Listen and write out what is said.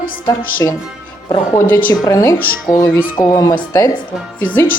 Старшин, проходячи при них школу військового мистецтва, фізичну.